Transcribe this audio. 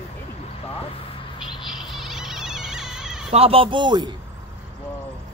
Idiot, Bob. Baba Booey. Whoa.